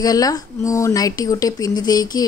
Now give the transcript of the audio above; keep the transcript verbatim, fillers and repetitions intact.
ଗଲା, ମୁଁ ନାଇଟି ଗୋଟେ ପିନ୍ଧି ଦେଇକି।